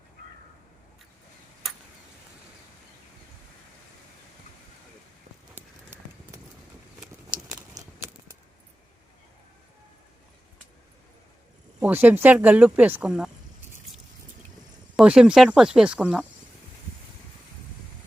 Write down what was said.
ఒక చెంచాడు గల్లుప్పు వేసుకుందాం. ఒక చెంచాడు పసుపు వేసుకుందాం.